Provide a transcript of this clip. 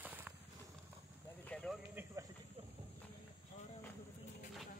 Balik dong ini, balik.